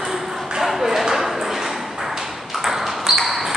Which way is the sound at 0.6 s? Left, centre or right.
Centre.